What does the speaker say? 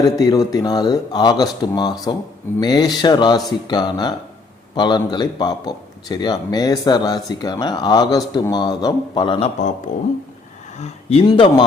2024 August மாதம் மேஷ ராசிக்கான பலன்களை பார்ப்போம். சரியா? மேஷ ராசிக்கான ஆகஸ்ட் மாதம் பலனை பார்ப்போம். இந்த